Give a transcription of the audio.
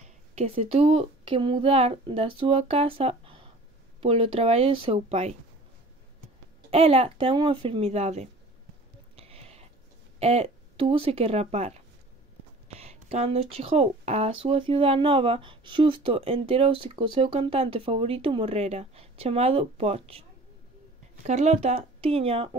Que se tuvo que mudar da súa casa polo traballo do seu pai. Ela ten unha enfermidade e túvose que rapar. Cando chegou á súa ciudad nova, xusto enterouse que o seu cantante favorito morrera, chamado Poch. Carlota tiña.